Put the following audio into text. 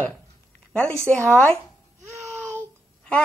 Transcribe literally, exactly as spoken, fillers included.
Melly, say hi. Hi.